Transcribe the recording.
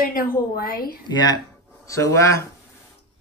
In the hallway. Yeah. So,